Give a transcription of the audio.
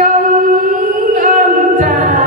Ông ơn cha.